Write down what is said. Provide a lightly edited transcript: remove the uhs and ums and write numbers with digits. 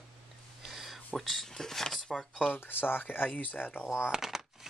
Which the spark plug socket, I use that a lot.